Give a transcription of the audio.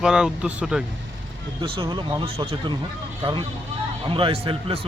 করার উদ্দেশ্যটা কি? উদ্দেশ্য হলো মানুষ সচেতন হোক, কারণ আমরা এই সেলফলেস।